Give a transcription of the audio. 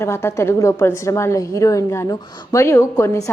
తర్వాత తెలుగులో పలు సినిమాల్లో హీరోయిన్ గాను మరియు కొన్ని.